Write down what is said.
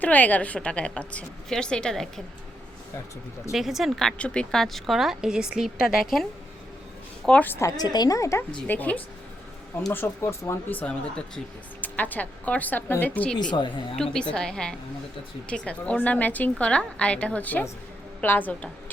মাত্র 1100 টাকায় পাচ্ছেন। ফিয়ার্স, এটা দেখেন, কারচুপি কাজ। দেখেছেন কারচুপি কাজ করা। এই যে স্লিভটা দেখেন, কর্স থাকছে, তাই না? এটা দেখি। অন্য সব course one piece হয়, আমাদেরটা থ্রি পিস। আচ্ছা, কর্স আপনাদের থ্রি পিস হয়, হ্যাঁ। টু পিস হয়, হ্যাঁ। আমাদেরটা থ্রি। ঠিক আছে, ওড়না ম্যাচিং করা, আর এটা হচ্ছে প্লাজোটা।